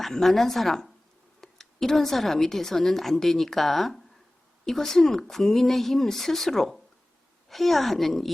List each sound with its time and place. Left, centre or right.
0.0 s a woman's voice: centre